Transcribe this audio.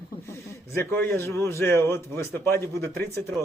З якою я живу вже от в листопаді буде 30 років.